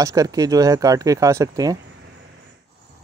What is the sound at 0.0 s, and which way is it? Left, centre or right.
Speech, centre.